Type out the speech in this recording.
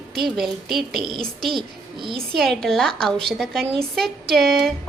Wealthy, tasty, easy ആയിട്ടുള്ള ഔഷധക്കഞ്ഞി set.